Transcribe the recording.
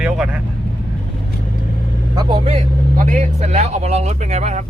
ลี้ยวก่อนฮะ ครับผมพี่ ตอนนี้เสร็จแล้วออกมาลองรถเป็นไงบ้างครับ